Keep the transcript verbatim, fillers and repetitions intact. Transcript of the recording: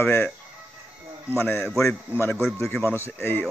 মানে গরিব মানে গরিব দুঃখী মানুষ এই।